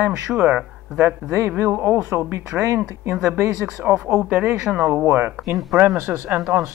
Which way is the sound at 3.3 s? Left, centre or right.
Right.